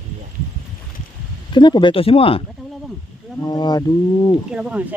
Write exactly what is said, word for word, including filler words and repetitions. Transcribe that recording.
Kenapa betok semua? Enggak tahu lah, Bang. Aduh. Oke lah, Bang.